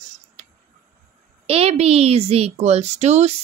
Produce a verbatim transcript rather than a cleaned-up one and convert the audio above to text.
A B is equals to